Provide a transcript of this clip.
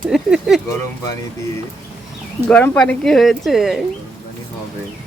গরম পানি দিয়ে। গরম পানি কি হয়েছে? গরম পানি হবে।